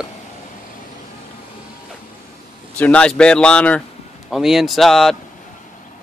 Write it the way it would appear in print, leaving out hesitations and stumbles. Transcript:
It's a nice bed liner on the inside.